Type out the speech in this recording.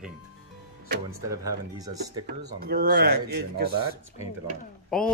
Paint. So instead of having these as stickers on the sides and all that, it's painted on. Oh.